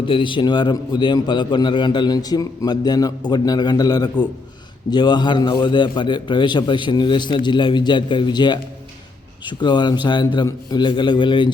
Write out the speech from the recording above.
తేదీ శనివారం ఉదయం 11:30 గంటల నుంచి మధ్యాహ్నం 1:30 గంటల వరకు జవహర్ నవోదయ ప్రవేశ పరీక్ష నిర్వహిస్తున్న జిల్లా విద్యాధికారి విజయ శుక్రవారం సాయంత్రం విలేకరులకు వెల్లడించారు.